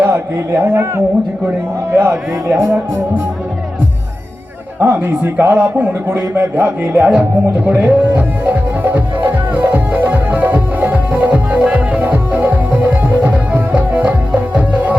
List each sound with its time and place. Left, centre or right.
0.0 s a man's voice: right
4.8 s a man's voice: right
7.6 s music: right